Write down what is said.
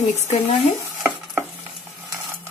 Mix करना है।